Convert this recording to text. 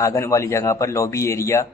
आंगन वाली जगह पर लॉबी एरिया।